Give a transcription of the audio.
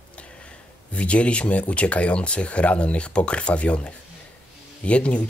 Widzieliśmy uciekających, rannych, pokrwawionych. Jedni.